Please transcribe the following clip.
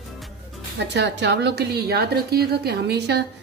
अच्छा, चावलों के लिए याद रखिएगा कि हमेशा